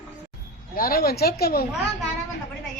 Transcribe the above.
गाणं म्हणशात का मग? मग गाणं म्हणता पडे.